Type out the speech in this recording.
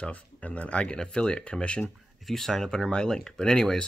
Stuff, and then I get an affiliate commission if you sign up under my link. But anyways,